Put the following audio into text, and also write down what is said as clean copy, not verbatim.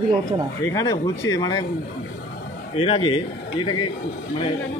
হচ্ছে না। এখানে হচ্ছে, মানে এর আগে এটাকে মানে।